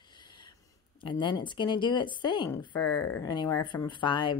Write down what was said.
And then it's going to do its thing for anywhere from 5